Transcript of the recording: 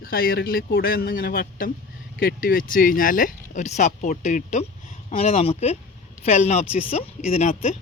കയറിൽ കൂടെ ഒന്നിങ്ങനെ വട്ടം കെട്ടി വെച്ച് കഴിഞ്ഞാൽ ഒരു സപ്പോർട്ട് കിട്ടും. അങ്ങനെ നമുക്ക് ഫെലനോപ്സിസും ഇതിനകത്ത്